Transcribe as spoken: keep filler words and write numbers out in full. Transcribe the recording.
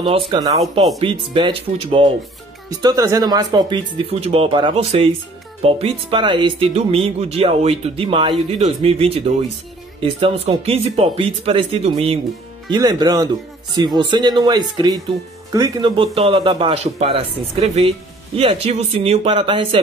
Nosso canal Palpites Bet Futebol. Estou trazendo mais palpites de futebol para vocês. Palpites para este domingo, dia oito de maio de dois mil e vinte e dois. Estamos com quinze palpites para este domingo. E lembrando, se você ainda não é inscrito, clique no botão lá abaixo para se inscrever e ative o sininho para estar recebendo.